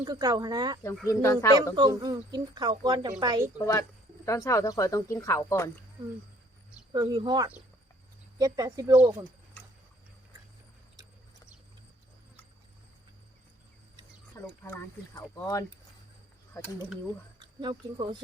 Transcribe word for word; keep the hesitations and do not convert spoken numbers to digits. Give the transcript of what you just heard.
คือเก่าหั่นแหละ ต้องกินตอนเช้า เต็ม ต้องกิน ตรงอืมกินข้าวก่อนจังไป เพราะว่าตอนเช้าถ้าคอยต้องกินข้าวก่อน อืมเพื่อหิวฮอดเจ็ดแปดสิบโลคน พาลูกพาหลานกินข้าวก่อน เขาจึงบ่หิว เรากินของ